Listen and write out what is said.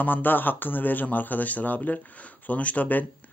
Zamanda hakkını veririm arkadaşlar, abiler. Sonuçta ben